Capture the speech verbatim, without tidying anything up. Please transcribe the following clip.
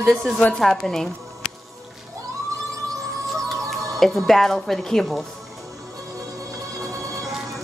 This is what's happening. It's a battle for the kibbles.